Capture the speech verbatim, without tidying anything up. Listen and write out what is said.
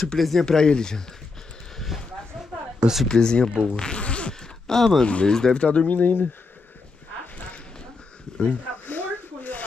Surpresinha pra eles já. Uma surpresinha boa. Ah, mano, eles devem estar dormindo ainda. Ah, tá. Tá morto.